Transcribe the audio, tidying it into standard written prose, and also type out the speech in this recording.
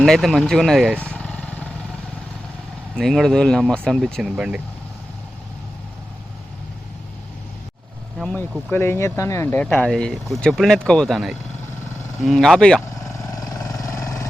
బండి అయితే మంచిగా ఉన్నది గైస్. నేను కూడా తోలినా, మస్తు అనిపించింది బండి. అమ్మ ఈ కుక్కలు ఏం చేస్తాను అంటే అది చెప్పులు నెత్తుకోపోతాను. ఆపిగా.